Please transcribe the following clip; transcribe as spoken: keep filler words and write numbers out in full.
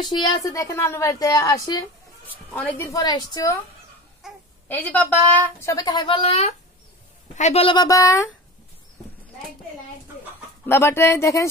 শুয়ে আছে দেখেন, নানু বাড়িতে আসে অনেকদিন পরে আসছো। এই যে বাবা, সবাইকে হাই বলো, হাই বলো বাবা। বাবাটা দেখেন।